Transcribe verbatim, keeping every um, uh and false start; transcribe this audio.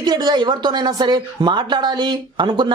Secret గా ఎవరితోనైనా సరే మాట్లాడాలి అనుకున్న.